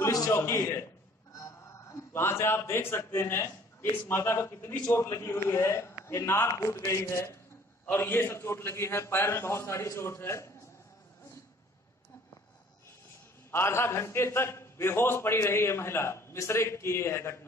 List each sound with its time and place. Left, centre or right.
0.0 s a sound: left
0.3 s a man's voice: left
13.5 s a man's voice: left